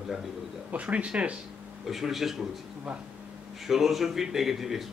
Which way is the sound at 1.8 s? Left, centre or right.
Centre.